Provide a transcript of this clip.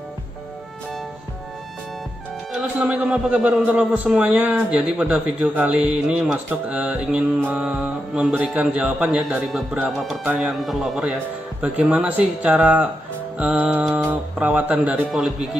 Halo, assalamualaikum, apa kabar untuk lover semuanya? Jadi pada video kali ini Mas Tok ingin memberikan jawaban ya dari beberapa pertanyaan untuk lover ya. Bagaimana sih cara perawatan dari polip gigi?